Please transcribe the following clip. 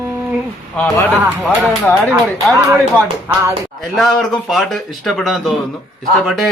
പാട്ട് അടിപൊളി അടിപൊളി പാട്ട്. എല്ലാവർക്കും പാട്ട് ഇഷ്ടപ്പെടാൻ തോന്നുന്നു. ഇഷ്ടപ്പെട്ട്.